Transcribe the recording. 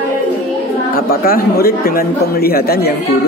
Apakah murid dengan penglihatan yang buruk?